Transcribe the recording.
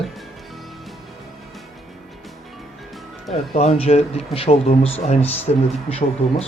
Evet, daha önce dikmiş olduğumuz, aynı sistemde dikmiş olduğumuz.